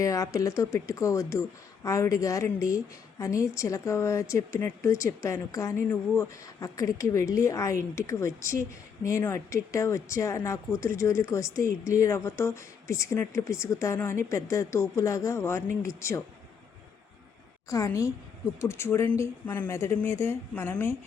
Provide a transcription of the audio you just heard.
ఆ పిల్లతో పెట్టుకోవద్దు ఆవిడగారండీ అని చిలక చెప్పినట్టు చెప్పాను. కానీ నువ్వు అక్కడికి వెళ్ళి ఆ ఇంటికి వచ్చి నేను అట్టిట్టా వచ్చా, నా కూతురు జోలికి వస్తే ఇడ్లీ రవ్వతో పిసికినట్లు పిసుకుతాను అని పెద్ద తోపులాగా వార్నింగ్ ఇచ్చావు. కానీ ఇప్పుడు చూడండి, మన మెదడు మీద మనమే.